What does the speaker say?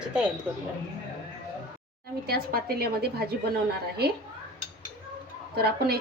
तयारी करूया. मी त्याच पातेल्यामध्ये भाजी बनवणार आहे. तर आपण.